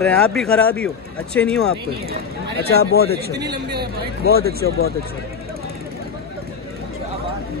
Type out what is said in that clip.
आप भी ख़राब ही हो, अच्छे नहीं हो आप कोई। अच्छा आप बहुत अच्छे हो, बहुत अच्छे हो, बहुत अच्छे हो।